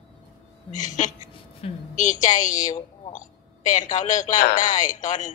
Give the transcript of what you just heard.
ดีใจอยู่ แฟนเขาเลิกเหล้าได้ตอน